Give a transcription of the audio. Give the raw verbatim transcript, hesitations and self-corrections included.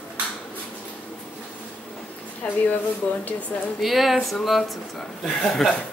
Have you ever burnt yourself? Yes, a lot of times.